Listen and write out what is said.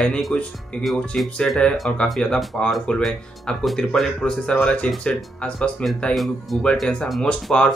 नहीं कुछ, क्योंकि वो चिपसेट है और काफ़ी ज़्यादा पावरफुल है। आपको 888 प्रोसेसर वाला चिपसेट आसपास मिलता है, क्योंकि Google tensor most powerful.